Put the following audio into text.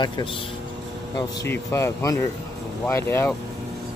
Lexus LC500 wide out.